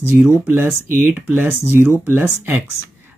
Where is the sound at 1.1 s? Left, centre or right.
Right.